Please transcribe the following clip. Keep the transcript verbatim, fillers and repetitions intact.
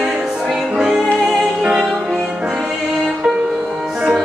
E nem eu me debruçar.